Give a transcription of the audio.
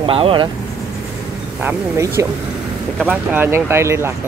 Báo rồi đó, 80 mấy triệu. Thì các bác nhanh tay liên lạc.